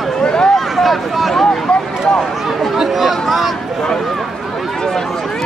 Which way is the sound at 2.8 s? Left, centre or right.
Centre.